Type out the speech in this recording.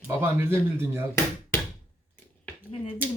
Baba nereden bildin ya? Ben ne bileyim.